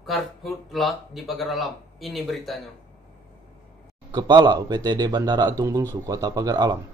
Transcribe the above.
Karhutla di Pagar Alam. Ini beritanya. Kepala UPTD Bandara Antung Bungsu Kota Pagar Alam,